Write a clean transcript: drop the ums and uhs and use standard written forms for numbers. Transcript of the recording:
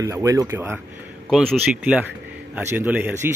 El abuelo que va con su cicla haciendo el ejercicio.